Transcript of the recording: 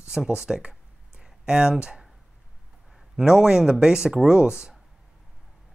Simple stick. And knowing the basic rules.